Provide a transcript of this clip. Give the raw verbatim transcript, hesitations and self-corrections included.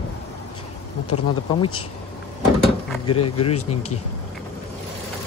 Мотор надо помыть. Грязненький.